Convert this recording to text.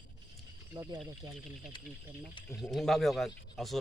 บ่เบี้ยวได้แกงกินเป็นบ่ บ่าวเบี้ยวก็เอาสด